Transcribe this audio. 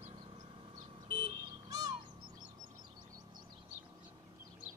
(no speech)